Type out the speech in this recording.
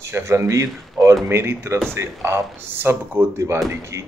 Chef Ranveer और मेरी तरफ से आप सबको दिवाली की।